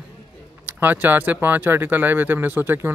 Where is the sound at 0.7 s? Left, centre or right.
Right.